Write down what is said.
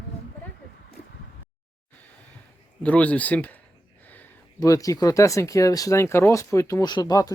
Вам перегляду. Друзі, всім буде такий коротесенький, швиденька розповідь, тому що багато.